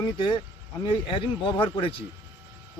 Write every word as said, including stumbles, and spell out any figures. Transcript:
জমিতে আমি ওই অ্যারিন ব্যবহার করেছি।